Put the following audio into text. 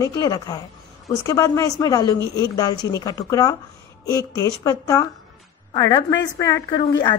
के लिए रखा है। उसके बाद मैं इसमें डालूंगी एक दालचीनी का टुकड़ा, एक तेज पत्ता और अब मैं इसमें ऐड करूंगी आधा।